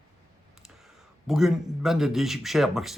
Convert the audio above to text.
Bugün ben de değişik bir şey yapmak istedim.